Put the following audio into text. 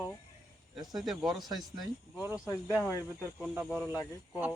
এর চাইতে বড় সাইজ নাই? বড় সাইজ দেখো, এর ভিতর কোনটা বড় লাগে কও।